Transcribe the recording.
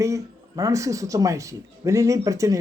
மனசு சுத்தமாயிடுச்சு, வெளியிலையும் பிரச்சனை.